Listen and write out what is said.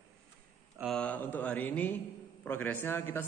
Untuk hari ini progresnya kita